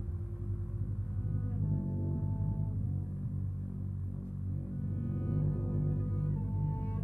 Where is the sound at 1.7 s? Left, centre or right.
Left.